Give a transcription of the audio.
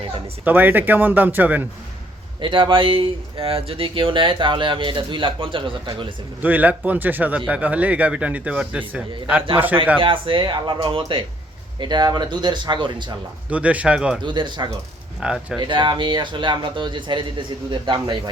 এটা নিছি। তো ভাই, এটা কেমন দাম চাবেন? এটা ভাই যদি কেউ নেয় তাহলে আমি এটা 2,50,000 টাকা হলে সেল করব। 2,50,000 টাকা হলে এই গাবিটা নিতে পারতেছে। 8 মাসের গাব আছে আল্লাহর রহমতে। এটা মানে দুধের সাগর ইনশাল্লাহ। দুধের সাগর। দুধের সাগর। আচ্ছা। এটা আমি আসলে আমরা তো যে ছেড়ে দিতেছি দুধের দাম নাই ভাই।